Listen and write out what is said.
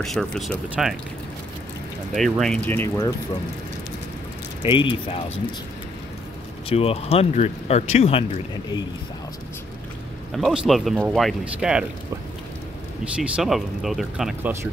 Surface of the tank. And they range anywhere from 80 thousandths to 100 or 280 thousandths. And most of them are widely scattered, but you see some of them, though, they're kind of clustered.